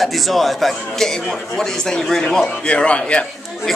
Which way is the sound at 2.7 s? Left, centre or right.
Left.